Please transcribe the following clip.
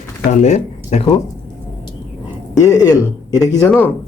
তাহলে দেখো AL এটা কি জানো?